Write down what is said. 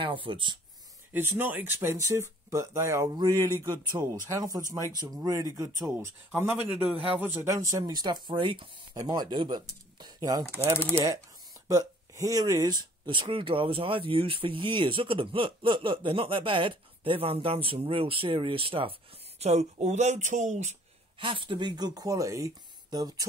Halfords. It's not expensive, but they are really good tools. Halfords makes some really good tools. I've nothing to do with Halfords. They don't send me stuff free. They might do, but, you know, they haven't yet. But here is the screwdrivers I've used for years. Look at them. Look, look, look. They're not that bad. They've undone some real serious stuff. So, although tools have to be good quality, the